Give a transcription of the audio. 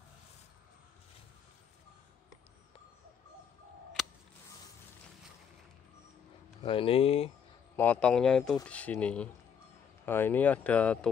Nah, ini motongnya itu di sini. Nah, ini ada